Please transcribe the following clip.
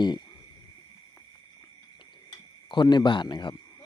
คนในบ้านนะครับ